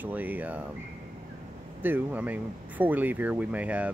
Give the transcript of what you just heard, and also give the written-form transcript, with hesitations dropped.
Do. I mean, before we leave here, we may have